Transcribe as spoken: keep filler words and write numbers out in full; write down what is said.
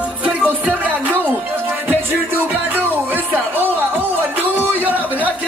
twenty-four seven I knew that you knew I knew. It's like, oh, I, oh, I knew. You're not.